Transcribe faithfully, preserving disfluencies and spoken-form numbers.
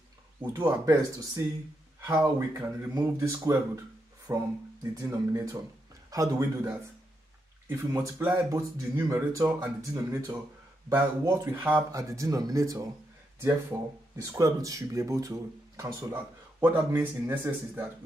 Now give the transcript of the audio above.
We'll do our best to see how we can remove the square root from the denominator. How do we do that? If we multiply both the numerator and the denominator by what we have at the denominator, therefore the square root should be able to cancel out. What that means in essence is that